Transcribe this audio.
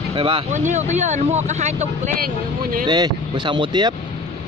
Đây ba. Mua nhiều bây giờ mua có 20 leng, mua nhiều. Đi, bữa sau mua tiếp.